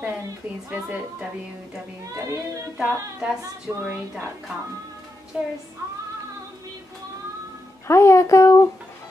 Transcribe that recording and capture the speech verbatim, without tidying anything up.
Then please visit w w w dot dust jewelry dot com. Cheers! Hi, Echo.